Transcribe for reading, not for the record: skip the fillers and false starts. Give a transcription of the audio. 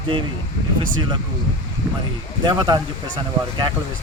దేవి ఎఫెసీయులకు మరి దేవత అని చెప్పేసి అని వారు కేకలు వేసి.